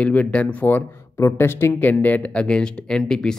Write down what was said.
Will be done for protesting candidate against NTPC.